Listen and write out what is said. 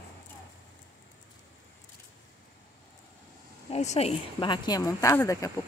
É isso aí, barraquinha montada, daqui a pouco.